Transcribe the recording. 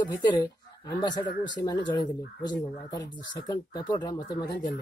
ଭିତରେ ଆମ୍ବାସାଡ଼ରକୁ ସେମାନେ ଜଣେଇଦେଲେ, ବୁଝିଲେ ବାବୁ। ଆଉ ତାର ସେକେଣ୍ଡ ପେପରଟା ମୋତେ ମଧ୍ୟ ଦେଲେ।